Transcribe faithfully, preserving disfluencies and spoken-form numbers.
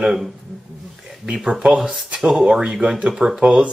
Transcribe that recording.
to be proposed to, or are you going to propose?